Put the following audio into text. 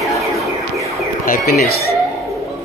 Happiness.